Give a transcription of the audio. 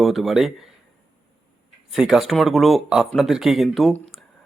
হতে পারে, সেই কাস্টমারগুলো আপনাদেরকে কিন্তু।